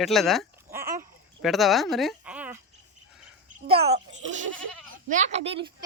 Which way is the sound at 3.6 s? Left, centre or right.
Right.